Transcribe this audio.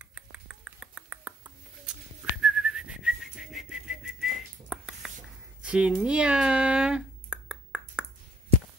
진이야.